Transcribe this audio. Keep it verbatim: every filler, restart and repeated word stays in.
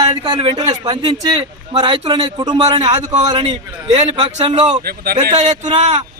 అధికారులు వెంటనే స్పందించి మా రైతులని, కుటుంబాలని ఆదుకోవాలని, లేని పక్షంలో పెద్ద ఎత్తున.